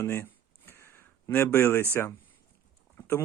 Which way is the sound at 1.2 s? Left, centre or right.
Left.